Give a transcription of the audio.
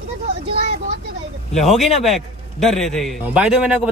जगह है, बहुत जगह है। ले होगी ना बैक, डर रहे थे ये। Bye the way मैंने आपको।